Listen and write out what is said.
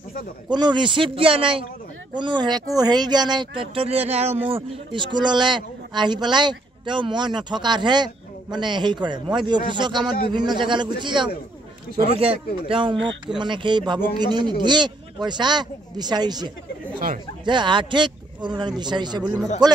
কোনো ৰিচিপ্ট দিয়া নাই, কোনো একো হেৰি দিয়া নাই, তথ্য দিয়া নাই। আৰু মোৰ স্কুললৈ আহি পেলাই তেওঁ মই নথকাতহে মানে হেৰি কৰে। মই অফিচৰ কামত বিভিন্ন জেগালৈ গুচি যাওঁ, গতিকে তেওঁ মোক মানে সেই ভাবুকিনি দি পইচা বিচাৰিছে, যে আৰ্থিক অনুদান বিচাৰিছে বুলি মোক ক'লে।